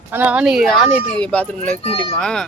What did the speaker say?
ஆனால் ஆணி பாத்ரூமில் வைக்க முடியுமா?